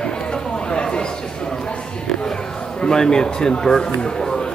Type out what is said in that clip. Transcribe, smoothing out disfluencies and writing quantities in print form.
Remind me of Tim Burton.